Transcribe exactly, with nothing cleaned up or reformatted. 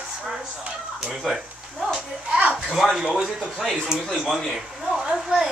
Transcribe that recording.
Let me play. No, get out. Come on, you always get to play. Just let me play one game. No, I'm playing.